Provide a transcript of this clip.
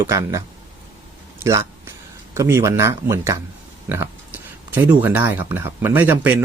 ยวกันนะ ลักก็มีวรรณะเหมือนกันนะครับ ใช้ดูกันได้ครับนะครับ มันไม่จำเป็น